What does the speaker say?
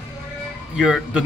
The